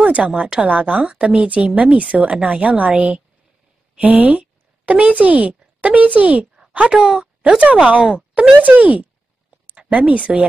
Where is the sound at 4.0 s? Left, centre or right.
Right.